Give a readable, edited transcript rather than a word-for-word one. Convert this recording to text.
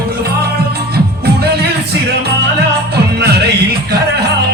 ഉടലിൽ ശിരമാല പൊന്നരയിൽ കരഹാ.